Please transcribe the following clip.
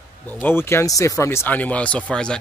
But what we can say from this animal so far is that